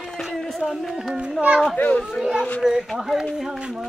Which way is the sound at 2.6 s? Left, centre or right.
Centre.